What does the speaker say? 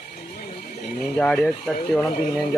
പിന്നെയും ചാടിയ ചട്ടിയോളം പിന്നെയും.